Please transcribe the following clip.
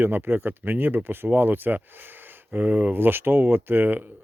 Наприклад, мені би пасувало це влаштовувати.